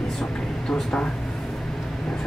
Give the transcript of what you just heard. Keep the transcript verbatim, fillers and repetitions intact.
Ok, todo está.